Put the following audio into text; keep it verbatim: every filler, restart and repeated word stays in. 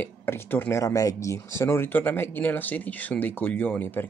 Ritornerà Maggie. Se non ritorna Maggie nella serie ci sono dei coglioni, perché